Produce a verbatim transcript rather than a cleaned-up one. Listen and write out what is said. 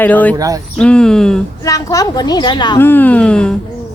เลย บ่ได้ อืม ลางค้อมกว่านี้ได้เรา อืม มัน